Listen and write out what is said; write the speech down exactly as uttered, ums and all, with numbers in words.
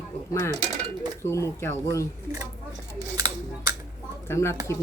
ออกมา สู่หมู่เจ้าเบิ่ง สำหรับคลิป